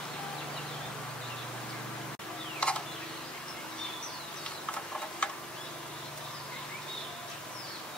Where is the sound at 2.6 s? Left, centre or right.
Left.